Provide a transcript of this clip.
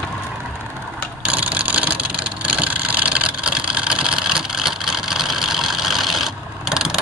(no speech)